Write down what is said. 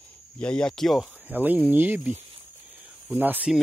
E aí aqui, ó, ela inibe o nascimento.